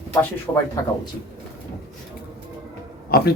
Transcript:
পাশে সবাই থাকা উচিত। আপনি।